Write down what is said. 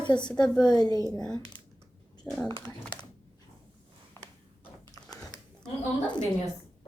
Arkası da böyle yine. Şöyle var. Onu da mı deniyorsun?